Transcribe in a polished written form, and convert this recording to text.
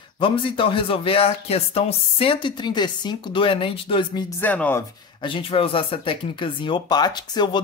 Vamos então resolver a questão 135 do Enem de 2019. A gente vai usar essa técnicazinha OPATIX, eu vou